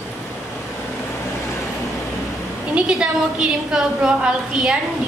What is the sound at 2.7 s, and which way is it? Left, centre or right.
A woman's voice, centre.